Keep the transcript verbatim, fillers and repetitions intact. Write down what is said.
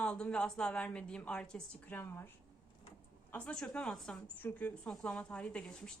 Aldığım ve asla vermediğim ağrı kesici krem var. Aslında çöpe mi atsam? Çünkü son kullanma tarihi de geçmiş.